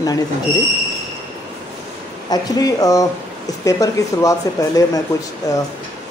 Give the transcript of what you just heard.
19th century. Actually इस paper की शुरुआत से पहले मैं कुछ